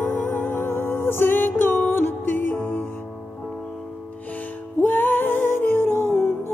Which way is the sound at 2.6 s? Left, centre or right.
Left.